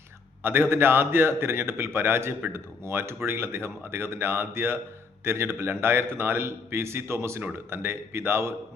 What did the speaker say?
അദ്ദേഹത്തിന്റെ ആദ്യ തിരഞ്ഞെടുപ്പിൽ പരാജയപ്പെടുന്നു. മൂവാറ്റുപുഴയിൽ അദ്ദേഹം അദ്ദേഹത്തിന്റെ ആദ്യ തിരഞ്ഞെടുപ്പിൽ 2004 PC തോമസിനോട്, തന്റെ പിതാവ്